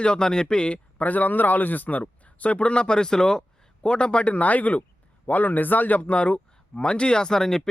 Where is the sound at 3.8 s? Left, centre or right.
Left.